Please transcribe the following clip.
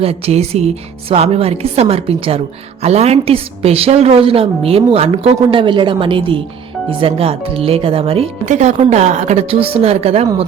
చేసి స్వామివారికి సమర్పించారు. అలాంటి స్పెషల్ రోజున మేము అనుకోకుండా వెళ్ళడం అనేది నిజంగా థ్రిల్లే కదా మరి. అంతేకాకుండా అక్కడ చూస్తున్నారు కదా,